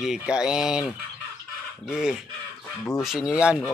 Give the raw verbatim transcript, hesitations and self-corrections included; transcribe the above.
Sige, kain. Sige, busin nyo yan.